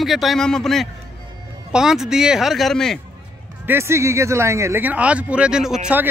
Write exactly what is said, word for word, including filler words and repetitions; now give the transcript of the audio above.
के टाइम हम अपने पांच दिए हर घर में देसी घी के जलाएंगे, लेकिन आज पूरे दिन उत्साह के।